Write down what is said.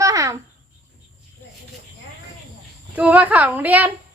ก็หาม จูมาเข้าโรงเรียน